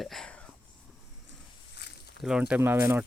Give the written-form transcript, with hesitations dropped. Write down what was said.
ಕೆಲವೊಂದು ಟೈಮ್ ನಾವೇನೋ.